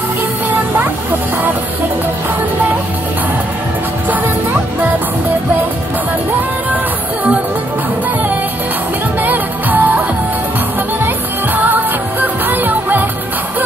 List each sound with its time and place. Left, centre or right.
9.2 s music: right
11.5 s music: right